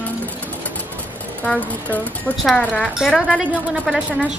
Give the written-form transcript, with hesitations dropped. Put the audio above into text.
tawag dito, kutsara. Pero lalagyan ko na pala siya ng